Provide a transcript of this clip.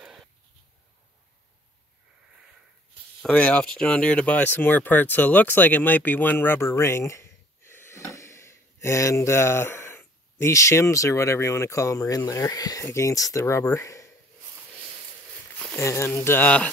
Okay, off to John Deere to buy some more parts. So it looks like it might be one rubber ring. And these shims or whatever you want to call them are in there against the rubber. And